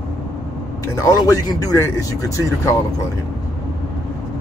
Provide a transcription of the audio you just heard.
And the only way you can do that is you continue to call upon him.